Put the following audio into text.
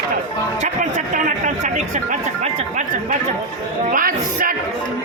56, 57, 58, 60, 61, 62, 62, 62, 62, 62.